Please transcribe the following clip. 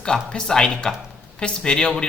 값, path ID 값, path variable.